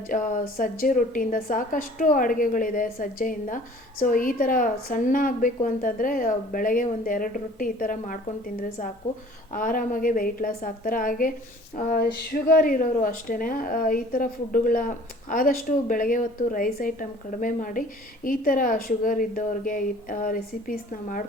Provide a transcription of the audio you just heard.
ಸಜ್ಜೆ ರೊಟ್ಟಿಯಿಂದ ಸಾಕಷ್ಟು ಅಡುಗೆಗಳಿದೆ ಸಜ್ಜೆಯಿಂದ. ಸೊ ಈ ಥರ ಸಣ್ಣ ಆಗಬೇಕು ಅಂತಂದರೆ ಬೆಳಗ್ಗೆ ಒಂದು ಎರಡು ರೊಟ್ಟಿ ಈ ಥರ ಮಾಡ್ಕೊಂಡು ತಿಂದರೆ ಸಾಕು, ಆರಾಮಾಗಿ ವೆಯ್ಟ್ ಲಾಸ್ ಆಗ್ತಾರೆ. ಹಾಗೆ ಶುಗರ್ ಇರೋರು ಅಷ್ಟೇ, ಈ ಥರ ಫುಡ್ಡುಗಳ ಆದಷ್ಟು ಬೆಳಗ್ಗೆ ಹೊತ್ತು ರೈಸ್ ಐಟಮ್ ಕಡಿಮೆ ಮಾಡಿ ಈ ಥರ ಶುಗರ್ ಇದ್ದವ್ರಿಗೆ ಈ ರೆಸಿಪೀಸ್ನ.